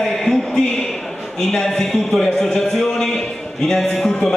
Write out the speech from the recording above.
Tutti, innanzitutto le associazioni, innanzitutto.